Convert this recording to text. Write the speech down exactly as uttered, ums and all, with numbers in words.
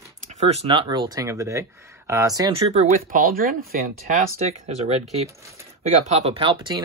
First not real ting of the day. Uh, Sand Trooper with Pauldron. Fantastic. There's a red cape. We got Papa Palpatine.